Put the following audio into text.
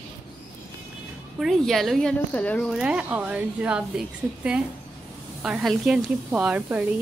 पूरा yellow yellow colour हो रहा है और जो आप देख सकते हैं, और हल्की हल्की फुहार पड़ी।